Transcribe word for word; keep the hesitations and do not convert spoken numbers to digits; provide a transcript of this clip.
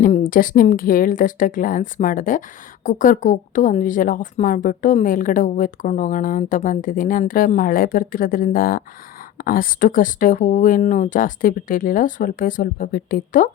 ನಿಮ್ಗೆ ಜಸ್ಟ್ ನಿಮ್ಗೆ ಹೇಳ್ದಷ್ಟೇ ಗ್ಲ್ಯಾನ್ಸ್ ಮಾಡಿದೆ. ಕುಕ್ಕರ್ ಕೂಗ್ತು, ಒಂದು ವಿಷಲ್ ಆಫ್ ಮಾಡಿಬಿಟ್ಟು ಮೇಲ್ಗಡೆ ಹೂವು ಎತ್ಕೊಂಡು ಹೋಗೋಣ ಅಂತ ಬಂದಿದ್ದೀನಿ. ಅಂದರೆ ಮಳೆ ಬರ್ತಿರೋದ್ರಿಂದ ಅಷ್ಟಕ್ಕಷ್ಟೇ ಹೂವೇನು ಜಾಸ್ತಿ ಬಿಟ್ಟಿರಲಿಲ್ಲ, ಸ್ವಲ್ಪ ಸ್ವಲ್ಪ ಬಿಟ್ಟಿತ್ತು.